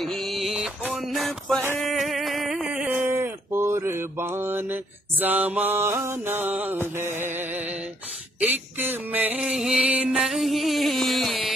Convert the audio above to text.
नहीं उन पर कुर्बान ज़माना है, एक मैं ही नहीं।